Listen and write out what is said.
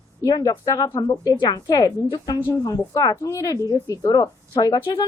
이런 역사가 반복되지 않게 민족정신 광복과 통일을 이룰 수 있도록 저희가 최선.